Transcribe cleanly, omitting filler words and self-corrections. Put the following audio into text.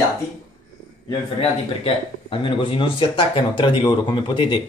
Li ho infarinati perché almeno così non si attaccano tra di loro, come potete.